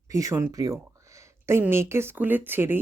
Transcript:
ভীষণ প্রিয়। তাই মেয়েকে স্কুলে ছেড়েই।